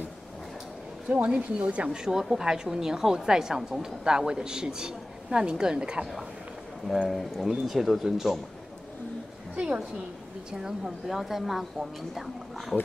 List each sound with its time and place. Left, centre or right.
1.0 s speech: right
1.9 s a woman's voice: centre
7.1 s speech: centre
11.1 s speech: centre